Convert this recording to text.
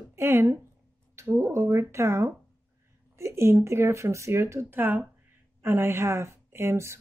N, 2 over tau, the integral from 0 to tau, and I have m sub